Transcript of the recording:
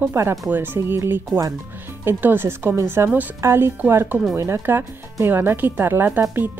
Para poder seguir licuando. Entonces comenzamos a licuar, como ven acá, le van a quitar la tapita.